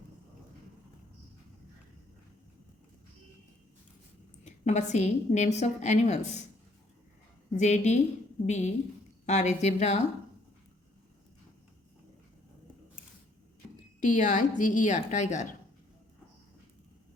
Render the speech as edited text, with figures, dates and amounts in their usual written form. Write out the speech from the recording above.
Number C, names of animals. ZEBRA zebra, TIGER tiger.